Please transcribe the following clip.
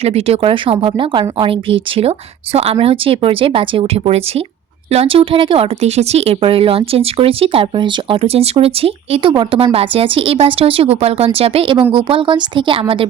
Video করা সম্ভব না, কারণ অনেক ভিড় ছিল। সো আমরা হচ্ছে এ পর্যায়ে বাসে উঠে পড়েছি। লঞ্চে ওঠার আগে অটোতে এসেছি, এরপরে লঞ্চ চেঞ্জ করেছি, তারপর হচ্ছে অটো চেঞ্জ করেছি। এই তো বর্তমান বাসে আছি। এই বাসটা হচ্ছে গোপালগঞ্জ যাবে এবং গোপালগঞ্জ থেকে আমাদের